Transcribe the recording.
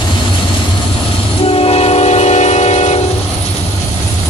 (no speech)